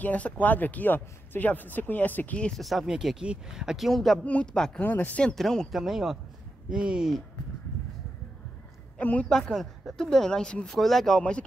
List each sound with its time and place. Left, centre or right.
0.0 s speech: centre
2.5 s speech: centre
4.2 s speech: centre
4.8 s speech: left
5.3 s speech: centre
8.9 s a woman's voice: centre